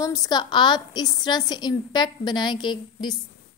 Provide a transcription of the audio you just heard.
का आप इस तरह से इम्पैक्ट बनाएं कि।